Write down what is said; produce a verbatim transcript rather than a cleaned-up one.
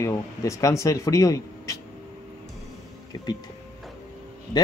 Descanse el frío y que pite.